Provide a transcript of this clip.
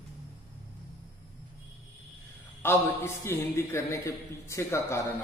अब इसकी हिंदी करने के पीछे का कारण।